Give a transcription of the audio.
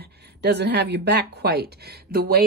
Doesn't have your back quite the way